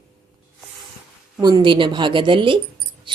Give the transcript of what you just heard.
ಮುಂದಿನ ಭಾಗದಲ್ಲಿ.